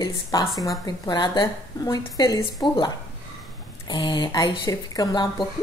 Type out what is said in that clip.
Eles passem uma temporada muito feliz por lá. Aí ficamos lá um pouquinho.